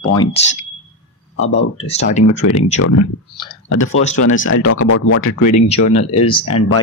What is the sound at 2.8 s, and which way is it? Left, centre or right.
Speech, left.